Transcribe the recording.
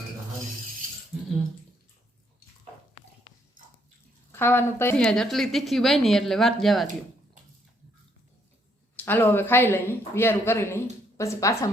ખાવાનું તૈયાર જ, આટલી તીખી બની એટલે વાત જવા દ્યો. હાલો, હવે ખાઈ લઈ, વિયારું કરી લઈ, પછી પાછા.